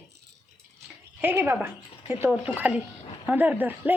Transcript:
हे घे बाबा, हे तोर तू खाली. हां, धर धर. लय.